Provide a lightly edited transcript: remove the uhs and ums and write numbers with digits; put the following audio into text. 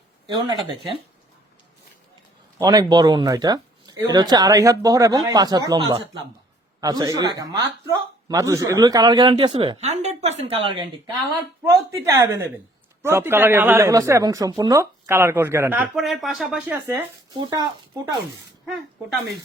এই ওড়নাটা দেখেন। অনেক বড় ওড়না এটা। এটা হচ্ছে 2.5 হাত বহর এবং 5 হাত লম্বা। 5 হাত লম্বা। আচ্ছা, 200 টাকা মাত্র। মাত্র। এগুলো কালার গ্যারান্টি আছে ভাই? 100% colour guarantee, colour প্রতিটা অ্যাভেলেবেল। সব কালার অ্যাভেলেবল আছে এবং সম্পূর্ণ কালার কস গ্যারান্টি। তারপরে এর পাশাপাশি আছে কোটা, কোটা ওড়না, হ্যাঁ, কোটা মিল।